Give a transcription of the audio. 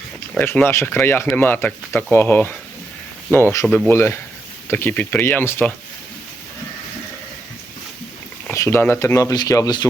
Знаєш, у наших краях нема такого, ну, щоб були такі підприємства. Сюди на Тернопільській області.